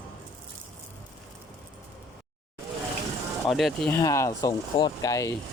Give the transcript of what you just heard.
ออเดอร์ที่ 5 ส่งโคตรไกล